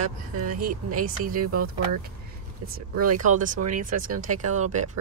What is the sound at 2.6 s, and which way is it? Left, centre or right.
Speech, right.